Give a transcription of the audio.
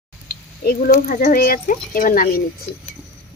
এগুলোও ভাজা হয়ে গেছে, এবার নামিয়ে নিচ্ছি।